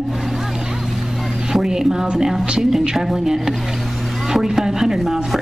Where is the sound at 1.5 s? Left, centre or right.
Centre.